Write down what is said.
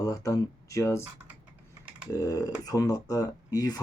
Allah'tan cihaz son dakika iyi.